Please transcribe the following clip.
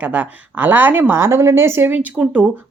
కదా. అలా అని మానవులనే సేవించుకుంటూ.